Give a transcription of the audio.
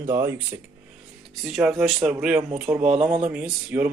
Daha yüksek. Sizce arkadaşlar, buraya motor bağlamalı mıyız? Yorum.